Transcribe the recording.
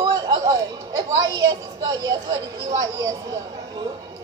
Okay. If YES is spelled yes, what does EYES spell?